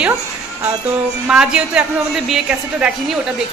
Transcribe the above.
তো মা যেহেতু এখন আমাদের বিয়ের ক্যাসেটটা দেখেনি, ওটা।